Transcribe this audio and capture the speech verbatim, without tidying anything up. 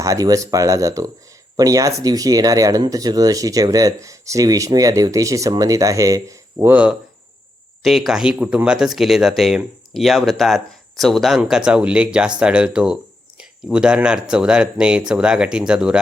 हा दिवस पाळला जातो. पण याच दिवशी येणारे अनंत चतुर्दशीचे व्रत श्री विष्णू या देवतेशी संबंधित आहे व ते काही कुटुंबातच केले जाते. या व्रतात चौदा अंकाचा उल्लेख जास्त आढळतो. उदाहरणार्थ चौदा रत्ने, चौदा गाठींचा दोरा.